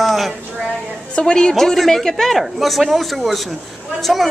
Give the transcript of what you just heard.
So what do you do to make it better? Most of it was from, some of